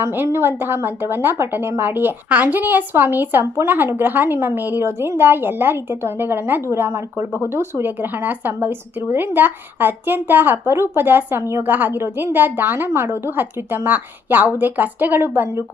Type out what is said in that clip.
ಎನ್ನುವಂತಹ ಮಂತ್ರವನ್ನು ಪಠನೆ ಮಾಡಿ. ಆಂಜನೇಯ ಸ್ವಾಮಿ ಸಂಪೂರ್ಣ ಅನುಗ್ರಹ ನಿಮ್ಮ ಮೇಲಿರೋದ್ರಿಂದ ಎಲ್ಲ ರೀತಿಯ ತೊಂದರೆಗಳನ್ನು ದೂರ ಮಾಡಿಕೊಳ್ಬಹುದು. ಸೂರ್ಯಗ್ರಹಣ ಸಂಭವಿಸುತ್ತಿರುವುದರಿಂದ ಅತ್ಯಂತ ಅಪರೂಪದ ಸಂಯೋಗ ಆಗಿರೋದ್ರಿಂದ ದಾನ ಮಾಡೋದು ಅತ್ಯುತ್ತಮ. ಯಾವುದೇ ಕಷ್ಟಗಳು ಬಂದರೂ.